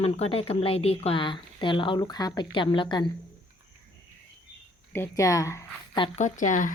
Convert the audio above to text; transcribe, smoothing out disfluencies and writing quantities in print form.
มันก็ได้กำไรดีกว่า แต่เราเอาลูกค้าประจำแล้วกัน เดี๋ยวจะตัดก็จะ